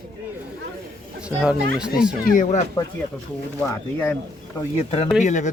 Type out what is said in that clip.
Це гарні м'ясні свині. Такі враз пакету, що у два, то я їм то є три біле.